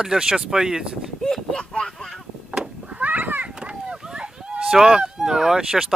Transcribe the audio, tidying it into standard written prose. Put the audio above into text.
Адлер сейчас поедет. Все, давай, сейчас.